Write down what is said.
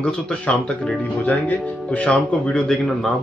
मंगलसूत्र शाम तक रेडी हो जाएंगे, तो शाम को वीडियो देखना ना।